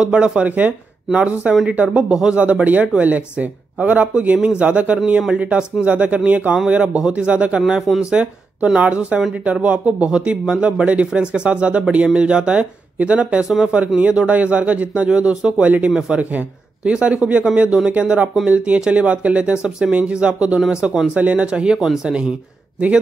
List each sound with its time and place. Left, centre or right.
0.0 s speech: centre
1.1 s speech: centre
7.6 s speech: centre
8.0 s speech: centre
21.2 s speech: right; by 22.1 s centre